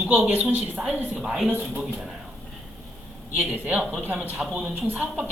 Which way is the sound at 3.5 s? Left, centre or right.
Right.